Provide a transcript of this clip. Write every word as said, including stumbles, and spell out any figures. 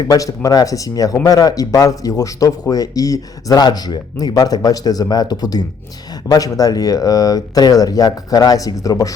Як бачите, помирає вся сім'я Гомера, і Барт його штовхує і зраджує. Ну і Барт, як бачите, займає топ один. Бачимо далі е, трейлер, як Карасік з дробашом.